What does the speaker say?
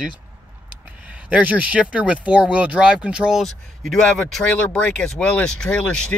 There's your shifter with four-wheel drive controls. You do have a trailer brake as well as trailer steer.